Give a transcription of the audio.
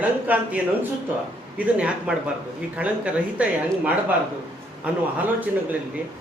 ಕಳಂಕ ಅಂತ ಏನು ಅನಿಸುತ್ತೋ ಇದನ್ನು ಯಾಕೆ ಮಾಡಬಾರ್ದು, ಈ ಕಳಂಕ ರಹಿತ ಹೆಂಗೆ ಮಾಡಬಾರ್ದು ಅನ್ನೋ ಆಲೋಚನೆಗಳಲ್ಲಿ.